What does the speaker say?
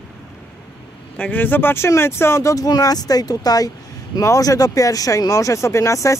Także zobaczymy, co do 12 tutaj, może do pierwszej, może sobie na sesję.